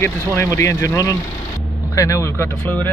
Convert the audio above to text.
Get this one in with the engine running. Okay, now we've got the fluid in.